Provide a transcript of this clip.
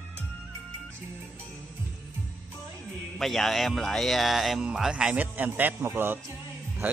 Bây giờ em lại em mở hai mic em test một lượt. Thử.